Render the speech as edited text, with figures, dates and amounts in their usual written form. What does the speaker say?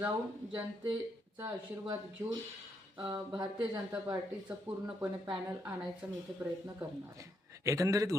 जाऊन जनतेचा आशीर्वाद घेऊन भारतीय जनता पार्टीचा पूर्णपणे पॅनल आणायचा मी इथे प्रयत्न करणार आहे. एकंदरीत.